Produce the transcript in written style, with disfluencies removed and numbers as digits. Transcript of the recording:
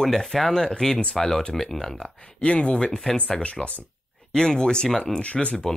In der Ferne reden zwei Leute miteinander. Irgendwo wird ein Fenster geschlossen. Irgendwo ist jemand einen Schlüsselbund.